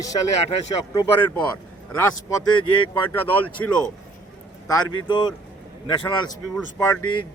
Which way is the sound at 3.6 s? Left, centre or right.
Centre.